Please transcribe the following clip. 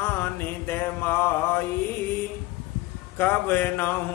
दे माई, कब न।